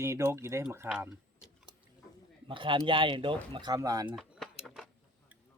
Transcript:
นี่ดกอยู่เด้มะขาม มะขามยายนี่ดก มะขามหวานนะ